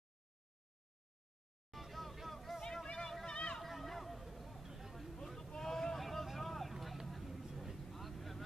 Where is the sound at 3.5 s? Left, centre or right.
Centre.